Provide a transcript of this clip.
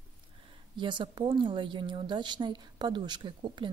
Я заполнила ее неудачной подушкой, купленной.